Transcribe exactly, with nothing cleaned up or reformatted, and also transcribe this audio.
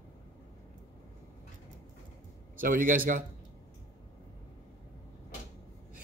Is that what you guys got?